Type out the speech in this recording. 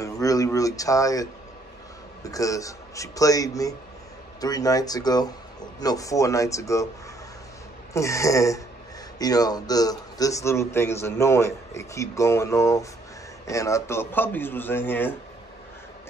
Really, really tired because she played me 3 nights ago. No, 4 nights ago. You know, this little thing is annoying. It keep going off. And I thought puppies was in here.